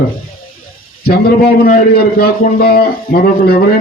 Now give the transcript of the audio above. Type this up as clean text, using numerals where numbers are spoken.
చంద్రబాబు నాయుడు గారు కాకుండా మరొకరు ఎవరైనా.